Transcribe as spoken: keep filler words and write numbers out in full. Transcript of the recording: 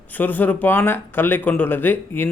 சுறுசுறுப்பான கல்லை கொண்டுள்ளது.